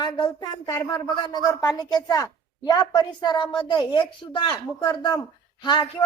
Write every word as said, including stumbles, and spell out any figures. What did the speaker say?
हा गलथान कारभार बघा नगरपालिकेचा. या परिसरामध्ये एक सुद्धा मुकरदम हा किंवा.